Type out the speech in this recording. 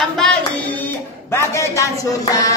Kembali bagaikan surya.